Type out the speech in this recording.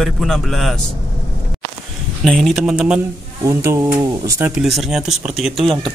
2016. Nah ini teman-teman, untuk stabilizernya itu seperti itu, yang